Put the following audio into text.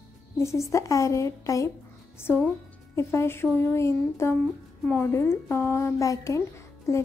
This is the array type. So if I show you in the module backend,